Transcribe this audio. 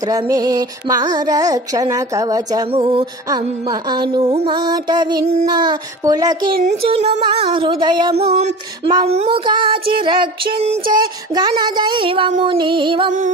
మాత్రమే మా రక్షణ కవచము. అమ్మ అను మాట విన్నా పులకించును మా హృదయము. మమ్ము కాచి రక్షించే ఘనదైవము నీవమ్మ.